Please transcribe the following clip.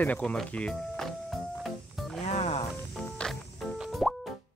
いね、この木。 Yeah.